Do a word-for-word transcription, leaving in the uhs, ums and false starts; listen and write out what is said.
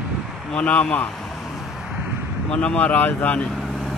Manama, Manama Rajdhani.